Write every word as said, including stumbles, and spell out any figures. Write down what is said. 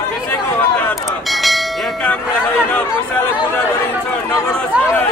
त्यसैको हतार छ। यहाँ कामलाई होइन पैसालाई पूजा गरिन्छ, नगरोस् किन।